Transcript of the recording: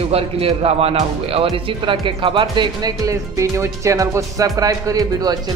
देवघर के लिए रवाना हुए। और इसी तरह के खबर देखने के लिए इस B news channel को सब्सक्राइब करिए। वीडियो अच्छे।